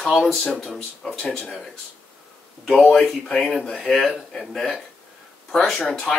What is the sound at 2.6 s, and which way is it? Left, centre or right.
Speech, centre.